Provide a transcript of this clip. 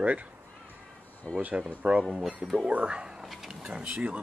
Right? I was having a problem with the door. You can kind of see a little.